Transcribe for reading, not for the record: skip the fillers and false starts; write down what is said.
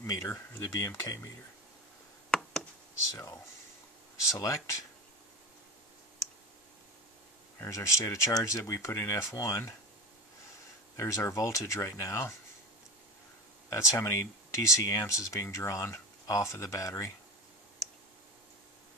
Meter, or the BMK meter. So select. There's our state of charge that we put in F1. There's our voltage right now. That's how many DC amps is being drawn off of the battery.